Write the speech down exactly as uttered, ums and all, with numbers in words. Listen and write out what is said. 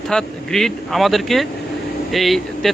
অর্থাৎ গ্রিড আমাদেরকে এই।